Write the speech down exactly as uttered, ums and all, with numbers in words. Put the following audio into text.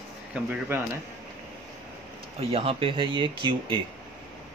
Computer पे आना है और यहाँ पे है ये क्यू ए।